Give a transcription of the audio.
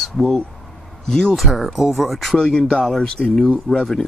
Will yield her over $1 trillion in new revenue.